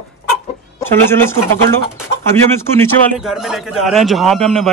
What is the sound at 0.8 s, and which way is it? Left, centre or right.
Speech, centre.